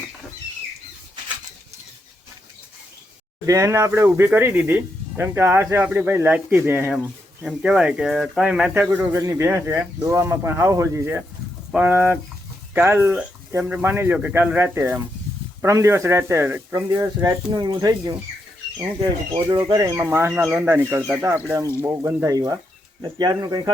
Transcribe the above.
બહેનને આપણે ઊભી કરી દીધી, કેમ કે આ છે આપણી ભાઈ લાયકી ભેંસ. એમ કહેવાય કે કંઈ માથાકૂટ વગરની ભેંસ છે, દોવામાં પણ હાવ હોજી છે. પણ કાલ એમ માની લ્યો કે કાલ રાતે, એમ પરમ દિવસ રાતનું એવું થઈ ગયું. શું કહેવાય કે પોદળો કરે એમાં માંસના લોંદા નીકળતા હતા, આપણે આમ બહુ ગંધા એવા, ને ત્યારનું કંઈ.